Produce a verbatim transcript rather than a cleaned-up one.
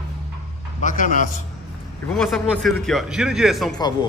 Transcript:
Bacanaço. Eu vou mostrar pra vocês aqui, ó. Gira a direção, por favor.